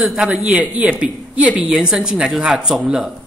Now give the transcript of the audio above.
是它的叶柄，叶柄延伸进来就是它的中肋。